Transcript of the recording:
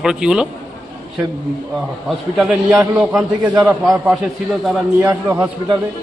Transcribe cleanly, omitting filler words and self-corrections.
তারপরে কি হলো? সে হসপিটালে নিয়ে আসলো, ওখান থেকে যারা পাশে ছিল তারা নিয়ে আসলো হসপিটালে।